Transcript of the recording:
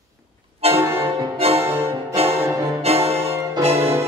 (no speech)